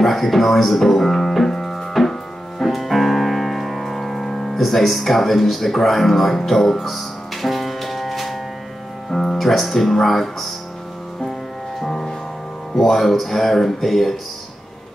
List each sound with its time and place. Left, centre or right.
0.0 s music: centre
2.6 s music: centre
10.0 s speech: centre
11.8 s music: centre
12.7 s speech: centre